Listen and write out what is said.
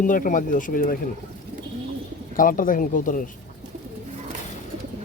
সুন্দর একটা মাদি দর্শক, এই যে দেখেন কালারটা দেখেন কবুতরের।